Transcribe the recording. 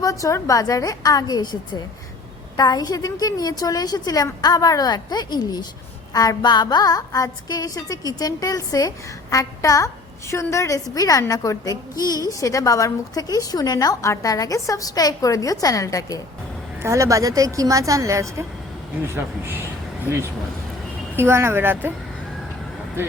বছর বাজারে আগে এসেছে, তাই সেদিনকে নিয়ে চলে এসেছিলাম আবারও একটা ইলিশ। আর বাবা আজকে এসেছে কিচেন টেলসে একটা সুন্দর রেসিপি রান্না করতে, কি সেটা বাবার মুখ থেকেই শুনে নাও। আর তার আগে সাবস্ক্রাইব করে দিও চ্যানেলটাকে। তাহলে বাজার থেকে কি মাছ আনলে আজকে? ইলিশ ফিশ, ইলিশ মাছ। কি বানাবে রাতে? রাতে।